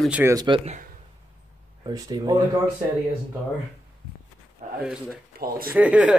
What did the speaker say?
Show you this bit. Where's Stephen? Oh, the girl said he isn't there. Who isn't there? Paul.